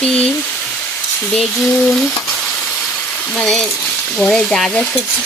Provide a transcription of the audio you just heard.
বেগুন, মানে ঘরে যা যা সবজি।